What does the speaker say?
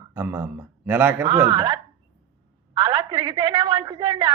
అమ్మ అమ్మ నెలాఖరికి వెళ్దాం. అలా తిరిగితేనే మంచిదండి.